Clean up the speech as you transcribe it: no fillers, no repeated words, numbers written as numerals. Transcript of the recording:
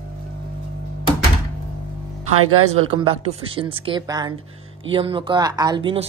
Hi guys, welcome back to Fishinscape and ये हम लोग का एल्बिनो।